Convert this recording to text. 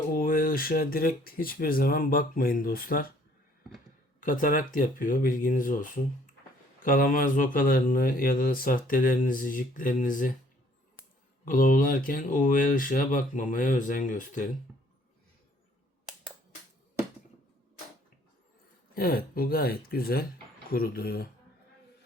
UV ışığa direkt hiçbir zaman bakmayın dostlar. Katarakt yapıyor, bilginiz olsun. Kalamar zokalarını ya da sahtelerinizi, jiglerinizi glowlarken UV ışığa bakmamaya özen gösterin. Evet, bu gayet güzel kurudu.